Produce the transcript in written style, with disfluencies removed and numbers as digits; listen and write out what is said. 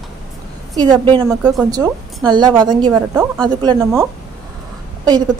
இது அப்படியே நமக்கு கொஞ்சம் நல்லா வதங்கி வரட்டும். அதுக்குள்ளே நம்ம இதுக்கு